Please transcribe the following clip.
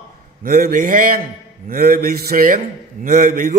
người bị hen, người bị suyễn, người bị.